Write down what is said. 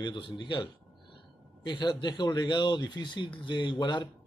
Movimiento sindical. Deja un legado difícil de igualar.